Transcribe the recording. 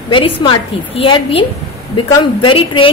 Very smart thief. He had become very trained.